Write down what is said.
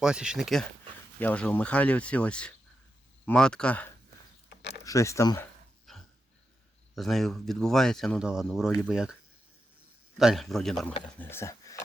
Пасічники, я вже у Михайлівці, ось матка. Щось там з нею відбувається, ну да ладно, вроді би як. Та вроді нормально з нею все.